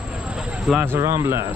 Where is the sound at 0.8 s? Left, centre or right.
Right.